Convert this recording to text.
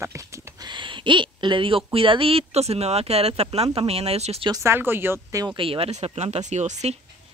Pesquito. Y le digo, cuidadito, se me va a quedar esta planta. Mañana yo salgo, yo tengo que llevar esa planta sí o sí.